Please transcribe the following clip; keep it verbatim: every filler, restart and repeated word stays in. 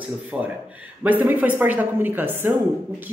Fora. Mas também faz parte da comunicação o que